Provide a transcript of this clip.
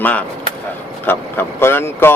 มาก ครับครับเพราะฉะนั้นก็